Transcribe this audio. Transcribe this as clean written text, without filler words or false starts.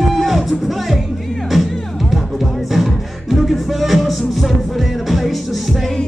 New York to play. Papa while it's high. Looking for some soul food and a place to stay.